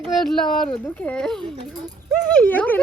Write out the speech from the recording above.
એટલા વાળું દુખે.